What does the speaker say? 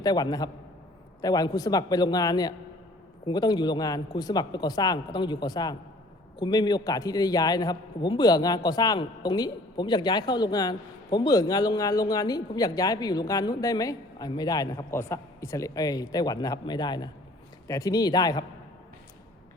ไต้หวันนะครับ ไต้หวันคุณสมัครไปโรงงานเนี่ย คุณก็ต้องอยู่โรงงาน คุณสมัครไปก่อสร้างก็ต้องอยู่ก่อสร้าง คุณไม่มีโอกาสที่จะได้ย้ายนะครับ ผมเบื่องานก่อสร้างตรงนี้ ผมอยากย้ายเข้าโรงงาน ผมเบื่องานโรงงานโรงงานนี้ ผมอยากย้ายไปอยู่โรงงานนู้นได้ไหมไม่ได้นะครับ ก่อสร้างอิสราเอลไต้หวันนะครับไม่ได้นะ แต่ที่นี่ได้ครับ